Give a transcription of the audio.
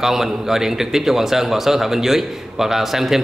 Con mình gọi điện trực tiếp cho Hoàng Sơn vào số điện thoại bên dưới, hoặc là xem thêm.